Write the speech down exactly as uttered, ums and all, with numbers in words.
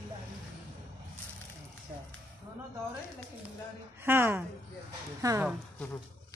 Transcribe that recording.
दोनों दौड़े लेकिन गिलहरी। हाँ हाँ।